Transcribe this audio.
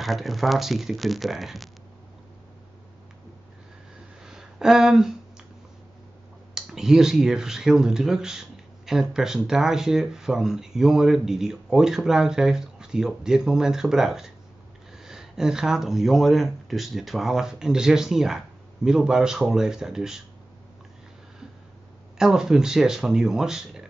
Hart- en vaatziekten kunt krijgen. Hier zie je verschillende drugs en het percentage van jongeren die die ooit gebruikt heeft of die op dit moment gebruikt. En het gaat om jongeren tussen de 12 en de 16 jaar, middelbare schoolleeftijd dus. 11,6 van de jongens.